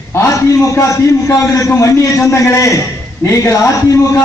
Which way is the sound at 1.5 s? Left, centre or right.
Left.